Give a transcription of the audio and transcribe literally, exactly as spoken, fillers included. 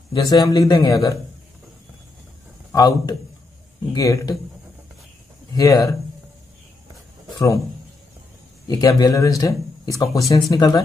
जैसे हम लिख देंगे अगर out, gate, hair, from, ये क्या वेल अरेंज्ड है, इसका कोई सेंस निकल रहा है।